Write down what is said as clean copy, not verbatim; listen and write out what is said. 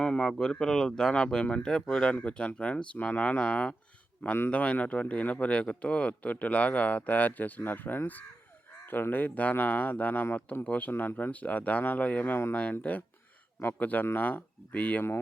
మా గొర్రె పిల్లల దానా పోయమంటే పోయడానికి వచ్చాను ఫ్రెండ్స్. మా నాన్న మందమైనటువంటి ఇనుప రేకుతో తొట్టిలాగా తయారు చేస్తున్నారు ఫ్రెండ్స్. చూడండి, దానా మొత్తం పోస్తున్నాను ఫ్రెండ్స్. ఆ దానాలో ఏమేమి ఉన్నాయంటే మొక్కజొన్న, బియ్యము.